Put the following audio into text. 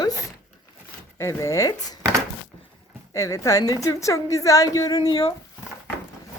Evet. Evet anneciğim, çok güzel görünüyor.